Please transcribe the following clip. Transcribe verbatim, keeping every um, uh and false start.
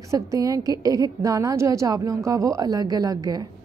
देख सकते हैं कि एक एक दाना जो है चावलों का वो अलग अलग है।